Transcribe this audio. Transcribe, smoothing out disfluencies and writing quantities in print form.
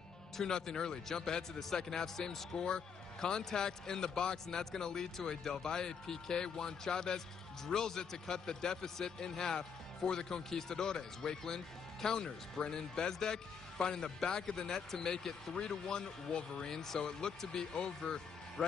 2-0 early. Jump ahead to the second half, same score. Contact in the box, and that's going to lead to a Del Valle PK. Juan Chavez drills it to cut the deficit in half for the Conquistadores. Wakeland counters. Brennan Bezdek finding the back of the net to make it 3-1 Wolverines. So it looked to be over right.